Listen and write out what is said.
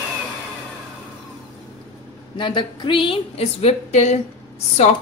Now the cream is whipped till soft.